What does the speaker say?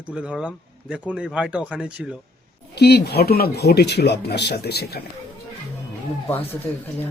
তুলে ধরলাম। দেখুন, এই ভাইটা ওখানে ছিল। কি ঘটনা ঘটেছিল আপনার সাথে সেখানে? বাসে থেকে খালি।